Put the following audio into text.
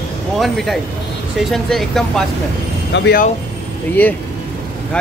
मोहन मिठाई स्टेशन से एकदम पास में, कभी आओ तो ये।